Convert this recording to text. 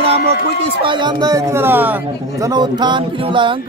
राम्रो quick spike हान्दै यति बेला जनउत्थान पिरुलाई अङ्क।